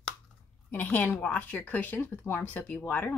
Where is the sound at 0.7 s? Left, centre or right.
Left.